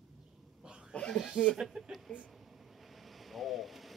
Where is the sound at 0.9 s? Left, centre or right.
Centre.